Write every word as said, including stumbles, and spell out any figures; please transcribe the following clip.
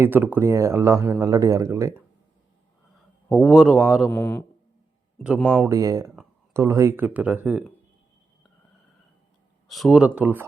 கண்ணியத்திற்குரிய அல்லாஹ்வின் நல்லடியார்களே, ஒவ்வொரு வாரமும் ஜும்மாவுடைய தொழுகைக்கு பிறகு சூரத்துல்.